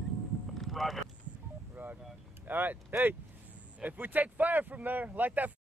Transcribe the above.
Roger. Roger. All right. Hey, if we take fire from there, light that